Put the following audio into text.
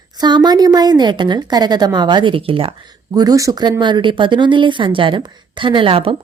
സാമാന്യമായ നേട്ടങ്ങൾ കരഗതമാവാതിരിക്കില്ല. ഗുരു ശുക്രന്മാരുടെ 11-ലെ സഞ്ചാരം ധനലാഭം,